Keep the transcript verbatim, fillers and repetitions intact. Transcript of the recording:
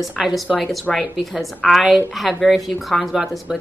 I just feel like it's right because I have very few cons about this book.